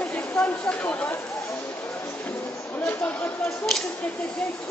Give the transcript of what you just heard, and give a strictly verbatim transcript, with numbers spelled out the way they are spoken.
Des femmes chapeau, hein. On n'a pas le droit de toute façon, parce que c'était bien.